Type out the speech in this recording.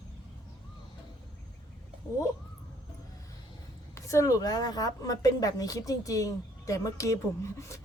โอ้ สรุปแล้วนะครับ มันเป็นแบบในคลิปจริง ๆ แต่เมื่อกี้ผม